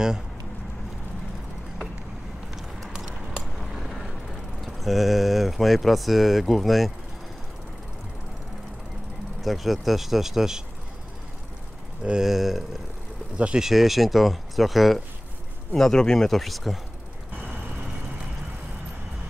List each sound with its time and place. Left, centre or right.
3.3 s a sound: centre
4.6 s speech: centre
9.4 s speech: centre
12.0 s speech: centre
12.3 s speech: centre
15.7 s speech: centre
16.3 s speech: centre